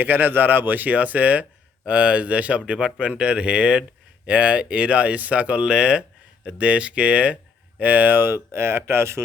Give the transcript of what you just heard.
এখানে যারা বসে আছে, যেসব ডিপার্টমেন্টের হেড, এরা ইচ্ছা করলে দেশকে একটা।